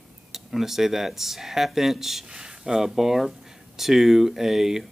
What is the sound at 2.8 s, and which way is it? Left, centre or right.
Speech, centre.